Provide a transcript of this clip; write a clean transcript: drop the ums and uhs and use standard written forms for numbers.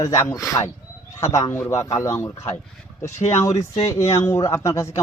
যে আঙুর খাই, সাদা আঙুর বা কালো আঙুর খাই, তো সেই আঙুর ইচ্ছে এই আঙুর আপনার কাছে কেমন?